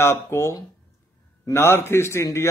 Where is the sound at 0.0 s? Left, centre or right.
Left.